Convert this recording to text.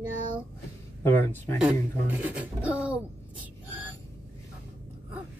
No. How about smacking and crying? Oh.